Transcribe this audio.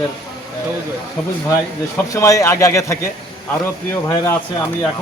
সবুজ ভাই যে সবসময় আগে আগে থাকে, আরও প্রিয় ভাইরা আছে। আমি এখন।